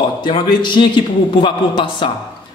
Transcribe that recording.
Ó, tem uma gretinha aqui pro vapor passar.